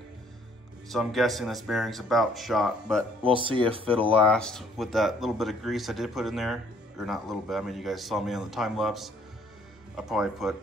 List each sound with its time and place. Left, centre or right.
0.8 s speech: centre
3.3 s speech: centre
4.1 s speech: centre